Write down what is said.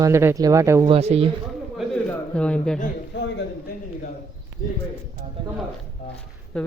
વાંદરા એટલે વાટે ઊભા છે અહીં બેઠા. તો.